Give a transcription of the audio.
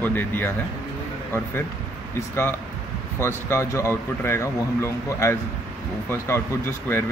को दे दिया है। और फिर इसका फर्स्ट का जो आउटपुट रहेगा वो हम लोगों को एज फर्स्ट का आउटपुट जो स्क्वायर।